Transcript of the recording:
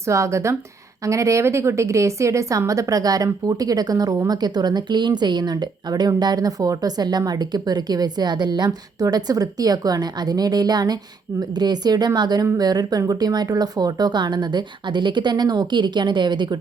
സ്വാഗതം. അങ്ങനെ രേവതിക്കുട്ടി ഗ്രേസിയുടെ സമ്മതപ്രകാരം പൂട്ടിക്കിടക്കുന്ന റൂമൊക്കെ തുറന്ന് ക്ലീൻ ചെയ്യുന്നുണ്ട്. അവിടെ ഉണ്ടായിരുന്ന ഫോട്ടോസ് എല്ലാം അടുക്കി പെറുക്കി വെച്ച് അതെല്ലാം തുടച്ച് വൃത്തിയാക്കുകയാണ്. അതിനിടയിലാണ് ഗ്രേസിയുടെ മകനും വേറൊരു പെൺകുട്ടിയുമായിട്ടുള്ള ഫോട്ടോ കാണുന്നത്. അതിലേക്ക് തന്നെ നോക്കിയിരിക്കുകയാണ് രേവതിക്കുട്ടി.